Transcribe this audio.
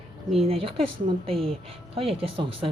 มีนายกเทศมนตรีเขาอยากจะส่งเสริม